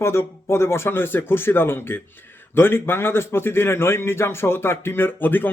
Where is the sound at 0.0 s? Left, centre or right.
Left.